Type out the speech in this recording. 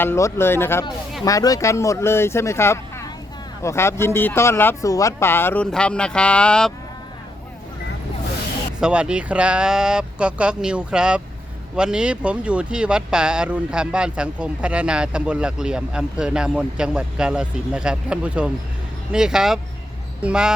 รถเลยนะครับ มาด้วยกันหมดเลยใช่ไหมครับ โอ้ครับ ยินดีต้อนรับสู่วัดป่าอรุณธรรมนะครับ สวัสดีครับก๊อกก๊อกนิวครับ วันนี้ผมอยู่ที่วัดป่าอรุณธรรมบ้านสังคมพัฒนาตำบลหลักเหลี่ยมอำเภอนามนจังหวัดกาฬสินธุ์นะครับ ท่านผู้ชม นี่ครับ มา